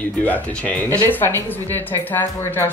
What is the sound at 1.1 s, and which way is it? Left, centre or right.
A woman's voice, left.